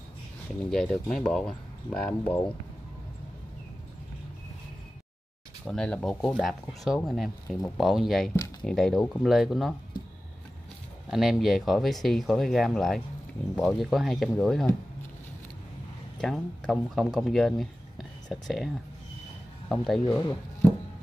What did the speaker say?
Thì mình về được mấy bộ, ba bộ. Còn đây là bộ cố đạp cốt số anh em, thì một bộ như vậy thì đầy đủ cơm lê của nó. Anh em về khỏi phải xi khỏi phải gam lại, bộ chỉ có 250 thôi. Trắng không không công dên nha, sạch sẽ, không tẩy rửa luôn.